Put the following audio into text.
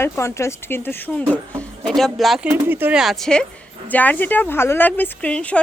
Contrast কিন্তু সুন্দর। এটা ব্ল্যাকের ভিতরে আছে। যার যেটা ভালো লাগবে স্ক্রিনশট।